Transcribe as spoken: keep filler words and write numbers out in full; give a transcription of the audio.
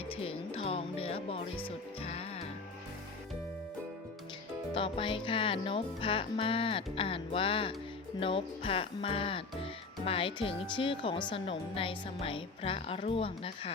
ถึงทองเนื้อบริสุทธิ์ค่ะ ต่อไปค่ะ นพมาศอ่านว่านพมาศหมายถึงชื่อของสนมในสมัยพระร่วงนะคะ